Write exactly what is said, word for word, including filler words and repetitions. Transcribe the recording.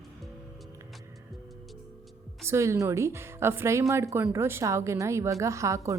So ಇಲ್ಲಿ ನೋಡಿ, fry ಮಾಡಿಕೊಂಡ್ರು ಶಾವಿಗೆನ ಇವಾಗ ಹಾಕೊಂಡು.